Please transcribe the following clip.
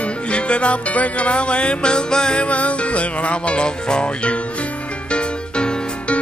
You said I'm thinking I'm aiming, baby, saving all my love for you.